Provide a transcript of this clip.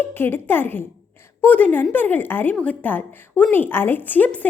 கெடுத்தார்கள். புது நண்பர்கள் அறிமுகத்தால் உன்னை அலட்சியம்.